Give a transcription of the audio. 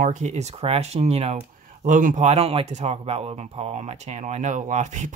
Market is crashing. You know, Logan Paul, I don't like to talk about Logan Paul on my channel. I know a lot of people